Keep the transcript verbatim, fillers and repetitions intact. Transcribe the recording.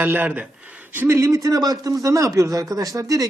Yerlerde. Şimdi limitine baktığımızda ne yapıyoruz arkadaşlar? Direkt